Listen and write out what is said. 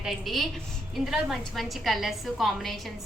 అండి. ఇందులో మంచి మంచి కలర్స్ కాంబినేషన్స్.